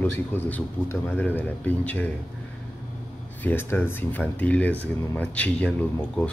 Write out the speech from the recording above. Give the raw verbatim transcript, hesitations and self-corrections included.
Los hijos de su puta madre de la pinche fiestas infantiles que nomás chillan los mocosos.